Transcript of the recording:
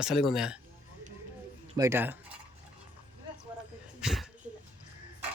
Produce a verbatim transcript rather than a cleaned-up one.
చలిగా ఉందా బయట?